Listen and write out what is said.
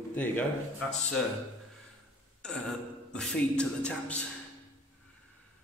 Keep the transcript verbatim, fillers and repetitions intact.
There you go. That's uh, uh, the feed to the taps.